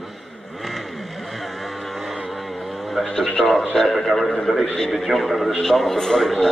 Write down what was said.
Best of starts there for Gareth and Billy seemed to jump over the start as well.